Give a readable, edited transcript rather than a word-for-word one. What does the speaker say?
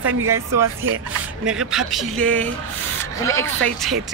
Time you guys saw us here, ne re phaphile, really excited.